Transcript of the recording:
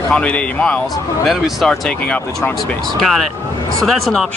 180 miles, then we start taking up the trunk space. Got it. So that's an option.